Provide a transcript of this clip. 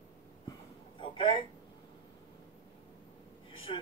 Okay? You should.